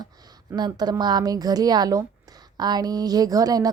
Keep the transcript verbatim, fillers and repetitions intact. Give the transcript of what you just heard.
नंतर मग आम्ही घरी आलो आणि हे घर आहे ना.